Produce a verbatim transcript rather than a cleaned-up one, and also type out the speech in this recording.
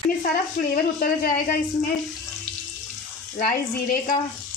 ये सारा फ्लेवर उतर जाएगा इसमें राई ज़ीरे का।